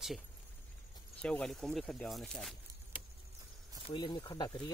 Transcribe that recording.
छे शेवगाले कोंबडी खत द्यावा नशे आधी. पहिले मी खड्डा करी.